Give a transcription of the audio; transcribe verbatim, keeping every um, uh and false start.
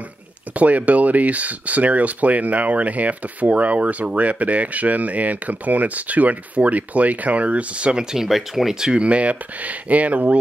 Playability, scenarios play in an hour and a half to four hours of rapid action, and components two hundred forty play counters, a seventeen by twenty-two map, and a rule.